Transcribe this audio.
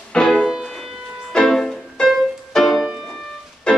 (no speech)